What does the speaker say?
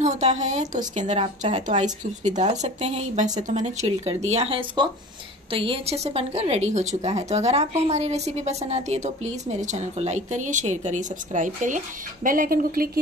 होता है तो उसके अंदर आप चाहे तो आइस क्यूब्स भी डाल सकते हैं। वैसे तो मैंने चिल्ड कर दिया है इसको, तो ये अच्छे से बनकर रेडी हो चुका है। तो अगर आपको हमारी रेसिपी पसंद आती है तो प्लीज़ मेरे चैनल को लाइक करिए, शेयर करिए, सब्सक्राइब करिए, बेल आइकन को क्लिक कीजिए।